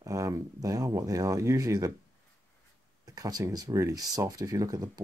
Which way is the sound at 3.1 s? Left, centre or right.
Centre.